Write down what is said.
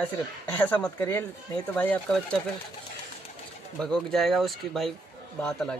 सिर्फ ऐसा मत करिए, नहीं तो भाई आपका बच्चा फिर भगोग जाएगा, उसकी भाई बात अलग।